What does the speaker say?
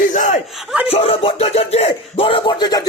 Sourav Bhattacharya, Gaurav Bhattacharya.